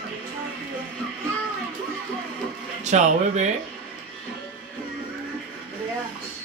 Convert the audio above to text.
Chao, bebé.